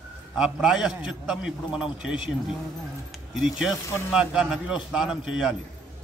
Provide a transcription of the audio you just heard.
ఆ ప్రాయశ్చిత్తం ఇప్పుడు మనం చేసింది. ఇది చేసుకున్నాక నదిలో స్నానం చేయాలి.